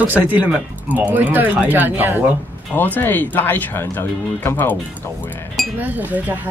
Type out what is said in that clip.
縮細啲你咪望咁睇唔到咯。哦，即係拉長就會跟翻個弧度嘅。做咩？純粹就係。